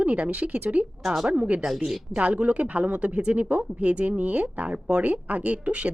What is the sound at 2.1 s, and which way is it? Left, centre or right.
A woman's voice, right.